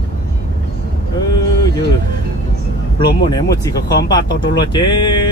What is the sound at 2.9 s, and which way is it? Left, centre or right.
Speech, centre.